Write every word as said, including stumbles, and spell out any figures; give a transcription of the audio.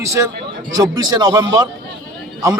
চব্বিশে নভেম্বর। আমরা।